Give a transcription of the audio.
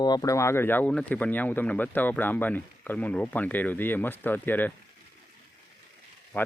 આપણે આગળ જવું નથી, પણ ત્યાં હું તમને બતાવું, આપણે આંબાની કલમોનું રોપણ કર્યું હતું. એ મસ્ત અત્યારે.